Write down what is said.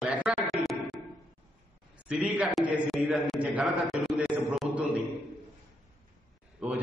ఎకరానికి స్థిరీకరణ చేసి నీరు అందించే ఘనత తెలుగుదేశం ప్రభుత్వం.